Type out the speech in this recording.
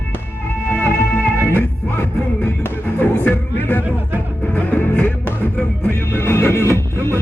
నిస్వార్థం నిలువెత్తు షర్మిల రూపం, ఏమాత్రం భయమెరుగని.